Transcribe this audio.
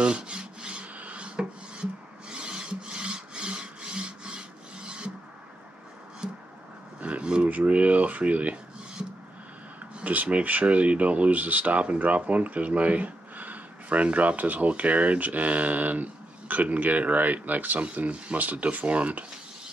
And it moves real freely. Just make sure that you don't lose the stop and drop one, because my friend dropped his whole carriage and couldn't get it right. Like something must have deformed.